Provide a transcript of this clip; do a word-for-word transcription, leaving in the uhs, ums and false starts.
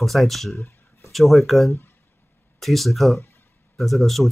cos 值就会跟 t 时刻的这个数。